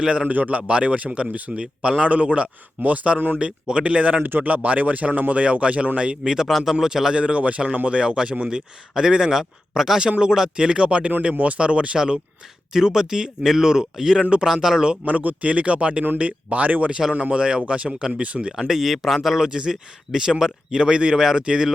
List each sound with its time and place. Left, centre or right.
0.0 s speech: centre
0.3 s a man's voice: right
0.7 s speech: right
3.3 s speech: right
4.2 s speech: right
6.3 s speech: centre
7.2 s speech: right; by 10.1 s centre
10.1 s speech: centre
11.9 s speech: centre
15.0 s speech: right
16.9 s speech: right
18.7 s speech: centre
19.5 s speech: centre